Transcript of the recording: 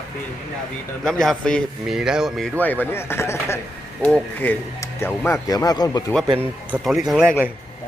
ฟรีน้ำยาฟรีเติม น้ำยาฟรีมีได้มีด้วยวันเนี้ย โอเคแจ๋วมากแจ๋วมากก็ถือว่าเป็น story ครั้งแรกเลย